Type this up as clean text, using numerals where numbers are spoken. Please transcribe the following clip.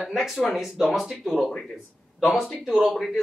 Next one is domestic tour operators. Domestic tour operators.